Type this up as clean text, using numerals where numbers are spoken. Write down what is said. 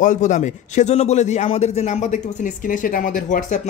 অল্প দামে। সেজন্য বলে দিই, আমাদের যে নাম্বার দেখতে পাচ্ছেন স্ক্রিনে সেটা আমাদের হোয়াটসঅ্যাপ।